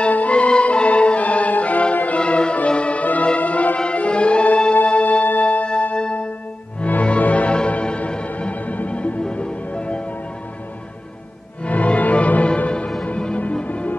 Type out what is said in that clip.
(no speech)